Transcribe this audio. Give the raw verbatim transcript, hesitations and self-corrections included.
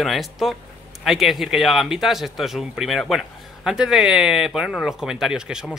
Esto. Hay que decir que lleva gambitas, esto es un primero... Bueno, antes de ponernos en los comentarios que somos